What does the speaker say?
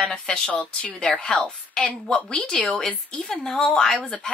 Beneficial to their health. And what we do is, even though I was a pet